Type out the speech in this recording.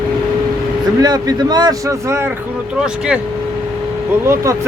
Земля підмерша зверху, ну трошки болото це.